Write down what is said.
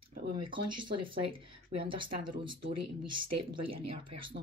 But when we consciously reflect, we understand our own story and we step right into our personal